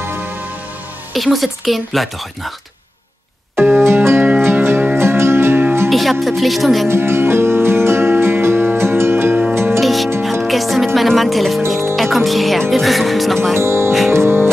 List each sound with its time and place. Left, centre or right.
0.0 s music: right
1.1 s speech: centre
3.8 s music: right
5.9 s music: centre
6.2 s speech: centre
6.9 s music: right
9.8 s music: centre
11.0 s speech: centre
13.6 s speech: right
14.1 s music: right